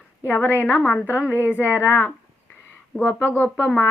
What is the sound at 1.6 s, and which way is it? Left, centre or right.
Speech, left.